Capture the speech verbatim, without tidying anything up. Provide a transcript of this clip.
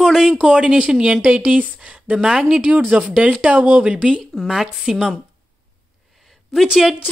Following coordination entities, the magnitudes of delta O will be maximum. Which edge